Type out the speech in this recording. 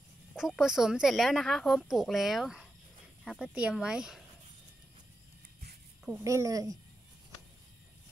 คลุกผสมเสร็จแล้วนะคะพร้อมปลูกแล้ว เราก็เตรียมไว้ ปลูกได้เลย